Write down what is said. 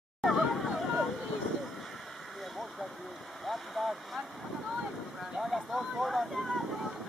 Nie, môžeš dať. Stoj, Martin.